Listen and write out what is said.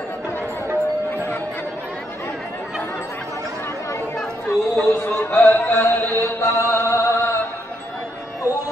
तू सुख करता.